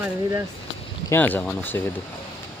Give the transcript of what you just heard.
ક્યાં જવાનું છે વેદુ?